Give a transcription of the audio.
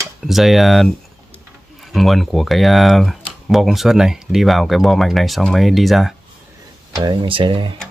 Dây nguồn của cái bo công suất này đi vào cái bo mạch này xong mới đi ra. Đấy, mình sẽ.